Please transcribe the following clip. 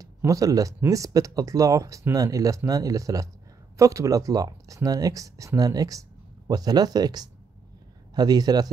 مثلث نسبة أضلاعه 2 إلى 2 إلى 3، فاكتب الأضلاع 2x 2x و3x. هذه 3.